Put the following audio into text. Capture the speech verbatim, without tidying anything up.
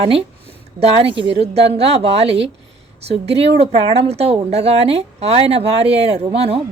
కానీ దానికి విరుద్ధంగా వాలి సుగ్రీవుడు ప్రాణములతో ఉండగానే ఆయన భార్య అయిన రుమను.